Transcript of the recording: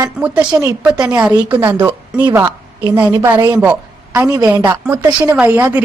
മുത്തശ്ശനെ ഇപ്പൊ തന്നെ അറിയിക്കും നന്ദു, നീ വാ എന്ന് അനി പറയുമ്പോ അനി വേണ്ട, മുത്തശ്ശന്.